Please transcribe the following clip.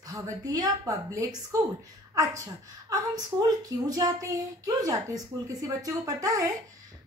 Bhavadiya public school. अच्छा, अब हम स्कूल क्यों जाते हैं? क्यों जाते हैं स्कूल? किसी बच्चे को पता है?